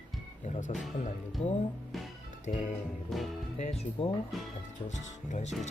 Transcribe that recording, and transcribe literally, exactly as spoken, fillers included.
열어서 수분 날리고 그대로 빼주고 반대쪽으로 이런 식으로.